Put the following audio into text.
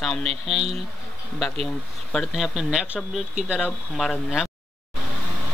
सामने हैं ही। बाकी हम बढ़ते हैं अपने नेक्स्ट अपडेट की तरफ। हमारा नेक्स्ट।